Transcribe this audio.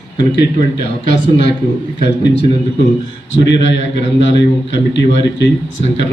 కనుక ఇటువంటి అవకాశం నాకు కల్పించినందుకు సూర్యరాయ గ్రంథాలయం కమిటీ వారికి, శంకర్.